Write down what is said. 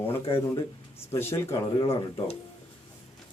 ഓണക്കായതുകൊണ്ട് special കളറുകളാണ് കേട്ടോ.